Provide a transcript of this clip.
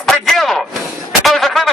Безпреділу, той жахливий.